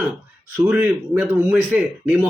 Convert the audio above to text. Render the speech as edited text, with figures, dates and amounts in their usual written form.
సూర్యుడి మీద ఉమ్మేస్తే నీ.